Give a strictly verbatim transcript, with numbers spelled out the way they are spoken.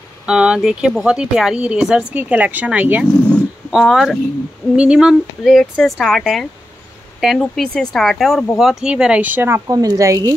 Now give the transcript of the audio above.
देखिए बहुत ही प्यारी इरेजर्स की कलेक्शन आई है और मिनिमम रेट से स्टार्ट है, टेन रुपीज़ से स्टार्ट है और बहुत ही वेराइशन आपको मिल जाएगी।